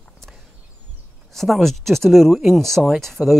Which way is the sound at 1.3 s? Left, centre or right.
Centre.